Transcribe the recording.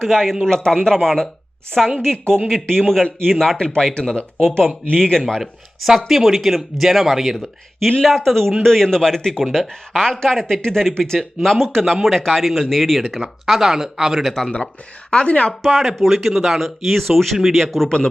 എന്നുള്ള തന്ത്രമാണ് സംഘി കൊങ്കി ടീമുകൾ ഈ നാട്ടിൽ പയറ്റുന്നത്. ഒപ്പം ലീഗന്മാരും. സത്യമൊരിക്കലും ജനമറിയരുത്. ഇല്ലാത്തത് ഉണ്ട് എന്ന് വരുത്തിക്കൊണ്ട് ആൾക്കാരെ തെറ്റിദ്ധരിപ്പിച്ച് നമുക്ക് നമ്മുടെ കാര്യങ്ങൾ നേടിയെടുക്കണം. അതാണ് അവരുടെ തന്ത്രം. അതിനെ അപ്പാടെ പൊളിക്കുന്നതാണ് ഈ സോഷ്യൽ മീഡിയ കുറിപ്പെന്ന്.